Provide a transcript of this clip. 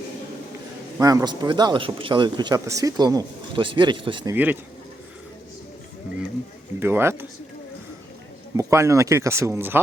Ми вам розповідали, що почали відключати світло. Ну, хтось вірить, хтось не вірить. Бювет. Буквально на кілька секунд згас.